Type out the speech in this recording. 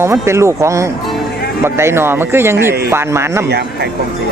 มันเป็นลูกของบักไดนอมันคือยังมีปานหมานน้ำ สยามไข่กองสย